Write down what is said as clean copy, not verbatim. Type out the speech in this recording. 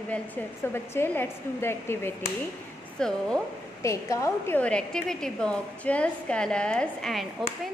Well, so bache, let's do the activity. So take out your activity book, just colors, and open.